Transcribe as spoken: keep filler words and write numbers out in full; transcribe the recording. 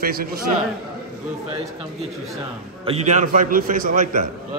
Face What's up? Blueface, come get you some. Are you down to fight Blueface? I like that.